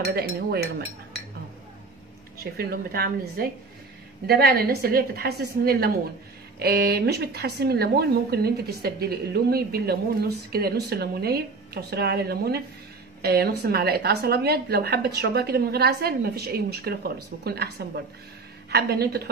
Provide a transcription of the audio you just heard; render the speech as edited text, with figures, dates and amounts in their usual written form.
بدأ ان هو يغمق اهو، شايفين اللون بتاعه عامل إزاي. ده بقى للناس اللي هي بتتحسس من الليمون، مش بتتحسس من الليمون، ممكن ان انت تستبدلي اللومي بالليمون، نص كده، نص ليمونيه تعصريها على الليمونه، نص معلقه عسل أبيض. لو حابة تشربيها كده من غير عسل مفيش اي مشكلة خالص، بيكون أحسن برضه. حابة ان انت.